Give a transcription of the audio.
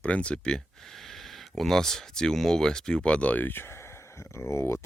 Принципі, у нас ці умови співпадають. От.